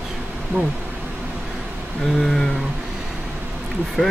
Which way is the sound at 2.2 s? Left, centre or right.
Centre.